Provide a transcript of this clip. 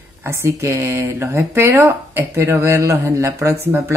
Así que los espero, espero verlos en la próxima.